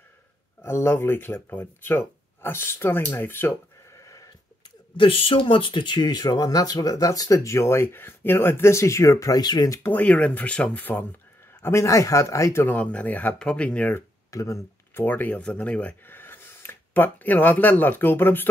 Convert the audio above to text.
A lovely clip point. So a stunning knife. So there's so much to choose from, and that's the joy. You know, if this is your price range, boy, you're in for some fun. I mean, I don't know how many I had, probably near blooming 40 of them anyway. But, you know, I've let a lot go, but I'm still